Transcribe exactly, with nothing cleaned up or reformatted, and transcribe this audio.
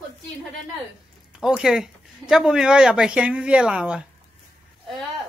คนจีนเขาได้เนอะ โอเคเจ้าบ่มีว่าอยากไปแข่งเวียลาวอ่ะ เออ。